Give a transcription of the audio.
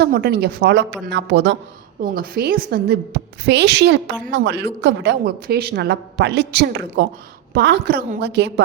மட்டும் நீங்கள் ஃபாலோ பண்ணால் போதும். உங்கள் ஃபேஸ் வந்து ஃபேஷியல் பண்ண உங்கள் லுக்கை விட உங்கள் ஃபேஸ் நல்லா பளிச்சுன்னு இருக்கும். பார்க்குறவங்க கேட்பாங்க.